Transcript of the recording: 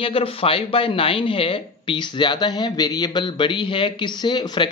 अगर 5/9 है, पीस ज़्यादा है, वेरिएबल बड़ी है किससे,